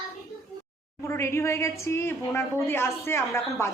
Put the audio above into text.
পুরো রেডি হয়ে গেছি, বোন আর বৌদি আসছে, আমরা এখন।